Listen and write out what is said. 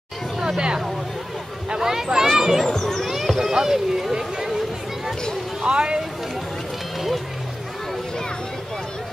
Så der er vores børn op i hækken. Øj.